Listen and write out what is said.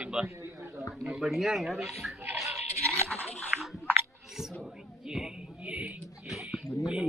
बढ़िया है यार।